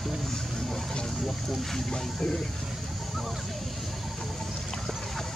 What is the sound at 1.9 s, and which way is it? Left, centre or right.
Speech, left.